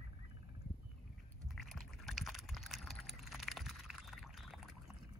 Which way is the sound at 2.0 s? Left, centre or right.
Centre.